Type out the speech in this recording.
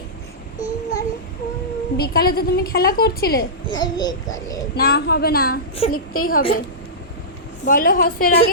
বিকালে তো তুমি খেলা করছিলে। না, হবে না, লিখতেই হবে। বলো হর্ষের আগে।